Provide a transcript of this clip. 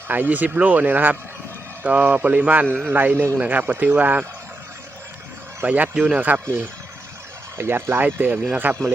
20 โลเนี่ยนะครับ ต่อปริมาณไร่หนึ่งนะครับ ก็ถือว่า ประหยัดอยู่นะครับนี่ ประหยัดหลายเติบอยู่นะครับ